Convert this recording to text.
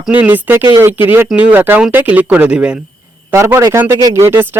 আপনি নিচ থেকে এই ক্রিয়েট নিউ অ্যাকাউন্টে ক্লিক করে দিবেন। তারপর এখান থেকে গেট।